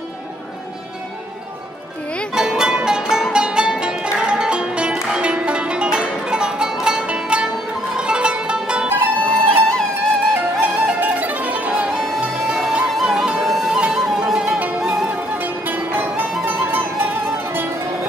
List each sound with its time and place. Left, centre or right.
2.3 s music: centre
9.2 s music: centre
11.0 s music: right
12.5 s music: centre
15.3 s music: right